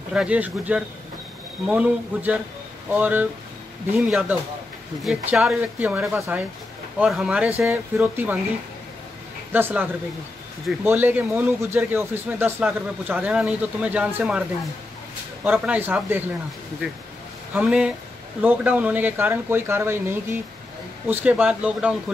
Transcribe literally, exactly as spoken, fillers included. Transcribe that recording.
राजेश गुज्जर, मोनू गुज्जर और भीम यादव, ये चार व्यक्ति हमारे पास आए और हमारे से फिरौती मांगी दस लाख रुपए की। जी। बोले कि मोनू गुज्जर के ऑफिस में दस लाख रुपए पहुंचा देना, नहीं तो तुम्हें जान से मार देंगे और अपना हिसाब देख लेना। जी। हमने लॉकडाउन होने के कारण कोई कार्रवाई नहीं की। उसके बाद लॉकडाउन खुला।